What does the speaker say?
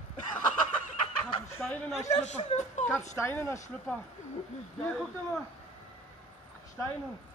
Ich hab einen Stein in der Schlüpper. Ich hab Steine in der Schlüpper. Hier, guck doch mal. Steine.